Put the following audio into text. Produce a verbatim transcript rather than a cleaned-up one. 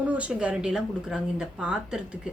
மூணு வருஷம் கேரண்டிலாம் கொடுக்குறாங்க இந்த பாத்திரத்துக்கு.